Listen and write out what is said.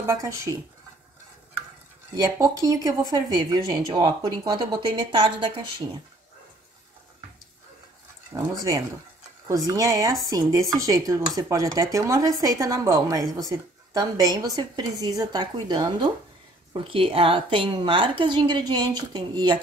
Abacaxi. E é pouquinho que eu vou ferver, viu, gente? Ó, por enquanto eu botei metade da caixinha. Vamos vendo. Cozinha é assim, desse jeito. Você pode até ter uma receita na mão, mas você também precisa estar cuidando, porque tem marcas de ingrediente, e aqui.